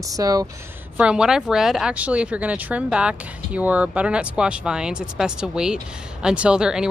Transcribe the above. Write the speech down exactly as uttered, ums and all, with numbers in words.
So from what I've read, actually, if you're gonna trim back your butternut squash vines, it's best to wait until they're anywhere